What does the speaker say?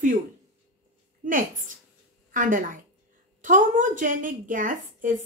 Fuel. Next, underline. Thermogenic gas is